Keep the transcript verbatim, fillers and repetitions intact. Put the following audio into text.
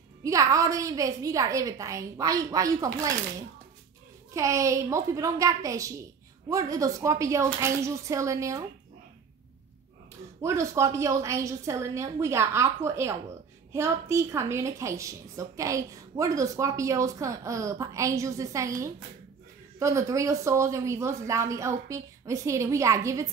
You got all the investment. You got everything. Why you, why you complaining? Okay, most people don't got that shit. What are the Scorpios angels telling them? What are the Scorpios angels telling them? We got aqua era. Healthy communications, okay? What are the Scorpios uh, angels is saying? From the Three of Swords in reverse is out in the open. It's hidden. We got give it.